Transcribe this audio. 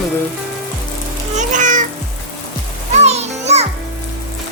ഇത്.